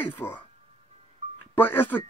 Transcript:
For. But it's the